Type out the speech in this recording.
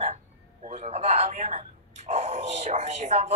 What was that? About Aliana. Oh, She's on.